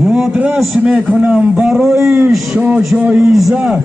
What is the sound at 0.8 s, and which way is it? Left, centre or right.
Speech, centre.